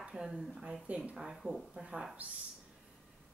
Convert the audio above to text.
Can, I think, I hope, perhaps.